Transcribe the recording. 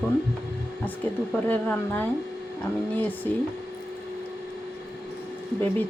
আজকে দুপুরের রান্নায় আমি নিয়েছি বেবি।